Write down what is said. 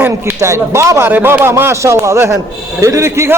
কি টাইট, বাবা রে বাবা, মাশাআল্লাহ। দেখেন এটির কি।